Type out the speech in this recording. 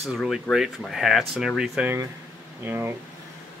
This is really great for my hats and everything, you know.